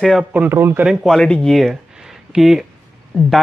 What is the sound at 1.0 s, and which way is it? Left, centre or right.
A man's voice, centre.